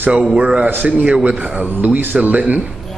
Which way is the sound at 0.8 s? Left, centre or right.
Right.